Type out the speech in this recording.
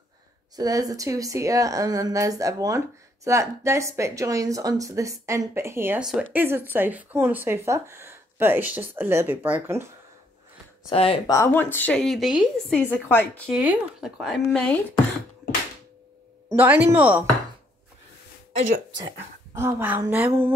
So there's the two-seater and then there's the other one. So that this bit joins onto this end bit here. So it is a sofa, corner sofa, but it's just a little bit broken. So, but I want to show you these. These are quite cute. Look what I made. Not anymore. I dropped it. Oh wow, no one